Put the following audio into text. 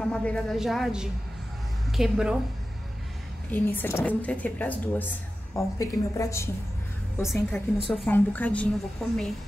A madeira da Jade quebrou. E nisso aqui um TT pras duas. Ó, peguei meu pratinho. Vou sentar aqui no sofá um bocadinho, vou comer.